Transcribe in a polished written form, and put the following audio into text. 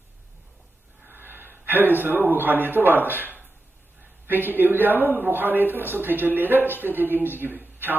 Her insanın ruhaniyeti vardır. Peki evliyanın ruhaniyeti nasıl tecelli eder? İşte dediğimiz gibi.